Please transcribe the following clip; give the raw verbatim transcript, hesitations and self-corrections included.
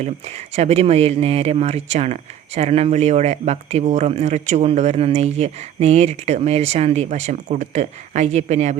ശബരിമലയിൽ നേരെ മറിച്ചാണ്. ശരണം വിളിയോടെ ഭക്തിപൂർവ്വം നിറച്ചുകൊണ്ടുവരുന്ന നെയ്യ് നേരിട്ട് മേൽശാന്തി വശം കൊടുത്ത് അയ്യപ്പനെ.